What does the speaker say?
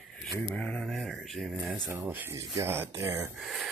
Zoom out on that or zoom in. That's all she's got there.